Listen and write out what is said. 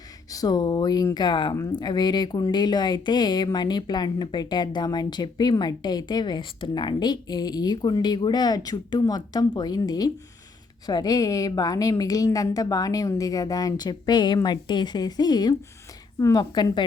So ఇంకా వేరే కుండీలో అయితే మనీ ప్లాంట్ను పెట్టేద్దామని చెప్పి మట్టి అయితే వేస్తున్నా అండి. ఈ కుండీ కూడా చుట్టూ మొత్తం పోయింది. సరే బాగానే మిగిలిందంతా బాగానే ఉంది కదా అని చెప్పి మట్టి వేసేసి మొక్కను.